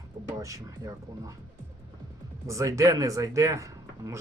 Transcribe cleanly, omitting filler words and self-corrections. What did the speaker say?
Побачимо, як воно. Зайде, не зайде.